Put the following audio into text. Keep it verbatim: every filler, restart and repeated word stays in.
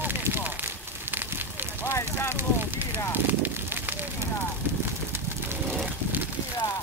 Vai Santo, tira! Tira! Tira!